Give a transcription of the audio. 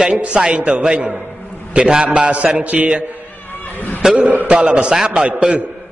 ចេញផ្សែងទៅវិញ។ គេថាបើសិនជាពឹសតលប្រសាបដោយពឹស។